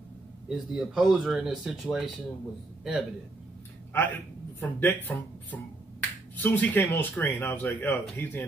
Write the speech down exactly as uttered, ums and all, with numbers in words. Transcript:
Is the opposer in this situation was evident. I from deck from from as soon as he came on screen, I was like, oh, he's the